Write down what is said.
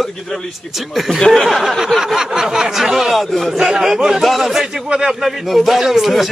Гидравлических тормозов. Чего радоваться? Но в данном За эти годы обновить. Но в данном случае.